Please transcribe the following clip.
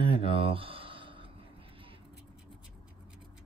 Alors.